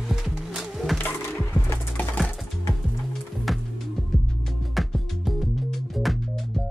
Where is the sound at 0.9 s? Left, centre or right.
Left.